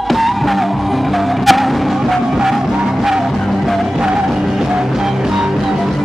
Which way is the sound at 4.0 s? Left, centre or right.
Right.